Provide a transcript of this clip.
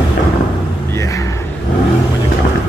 Yeah.